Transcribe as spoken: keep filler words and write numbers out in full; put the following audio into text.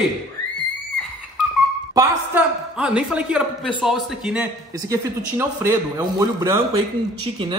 Pasta... Ah, nem falei que era pro pessoal esse daqui, né? Esse aqui é fettuccine Alfredo. É um molho branco aí com chicken, né?